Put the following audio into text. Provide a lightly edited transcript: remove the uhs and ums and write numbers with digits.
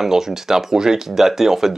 C'était un projet qui datait en fait.